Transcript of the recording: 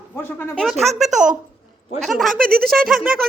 বসো ওখানে। এবার থাকবে তো, এখন থাকবে, দিদিসাই থাকবে এখন।